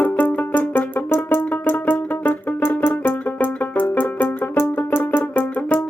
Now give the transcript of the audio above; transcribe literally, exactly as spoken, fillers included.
(no speech)